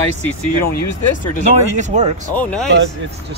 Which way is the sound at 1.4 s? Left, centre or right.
Right.